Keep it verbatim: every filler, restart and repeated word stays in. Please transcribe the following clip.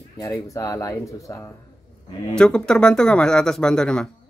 Nyari usaha lain susah. Cukup terbantu nggak, Mas, atas bantuannya, Mas?